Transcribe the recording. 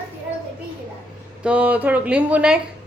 તો થોડુંક લીંબુ નાખ.